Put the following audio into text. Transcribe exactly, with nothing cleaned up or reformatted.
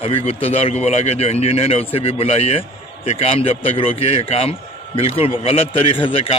अभी गुत्तेदार को बुला के जो इंजीनियर है उसे भी बुलाइए। ये काम जब तक रोकिए, ये काम बिल्कुल गलत तरीके से काम।